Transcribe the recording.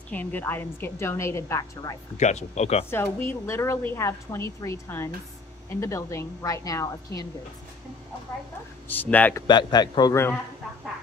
Canned good items get donated back to RIFA. Gotcha. Okay. So we literally have 23 tons in the building right now of canned goods. Snack backpack program. Snack backpack.